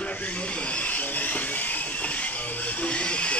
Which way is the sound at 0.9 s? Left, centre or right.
Left.